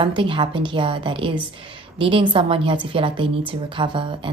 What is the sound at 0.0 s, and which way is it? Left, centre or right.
A woman's voice, centre.